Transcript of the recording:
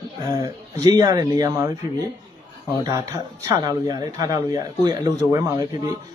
အရေးရတဲ့နေရာမှာပဲဖြစ်ဖြစ် ဟောဒါချထားလို့ရတယ်ထားထားလို့ရတယ်။ကိုယ့်ရဲ့အလုပ်စားပွဲမှာပဲဖြစ်ဖြစ်။